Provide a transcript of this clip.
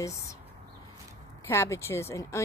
Cabbages and